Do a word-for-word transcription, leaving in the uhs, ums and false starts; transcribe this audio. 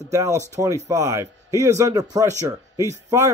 The Dallas twenty-five. He is under pressure. He fires.